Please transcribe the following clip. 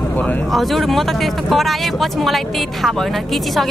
हजुर, म त त्यस्तो कराएँ, पछि मलाई त्यही थाहा भएन, किचिसके।